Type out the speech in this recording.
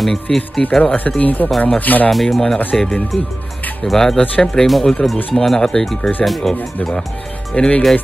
50, pero sa tingin ko parang mas marami yung mga naka 70, diba? At syempre yung mga Ultra Boost, mga naka 30% off, diba? Anyway guys,